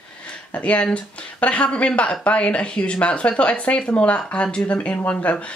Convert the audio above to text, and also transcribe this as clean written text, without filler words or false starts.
At the end, but I haven't been buying a huge amount, so I thought I'd save them all up and do them in one go.